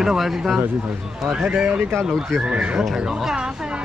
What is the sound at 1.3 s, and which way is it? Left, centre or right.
Speech, right.